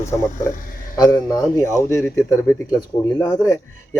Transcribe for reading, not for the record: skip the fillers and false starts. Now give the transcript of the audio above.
ಕೆಲಸ ಮಾಡ್ತಾರೆ. ಆದರೆ ನಾನು ಯಾವುದೇ ರೀತಿಯ ತರಬೇತಿ ಕ್ಲಾಸ್ಗೆ ಹೋಗಲಿಲ್ಲ. ಆದರೆ.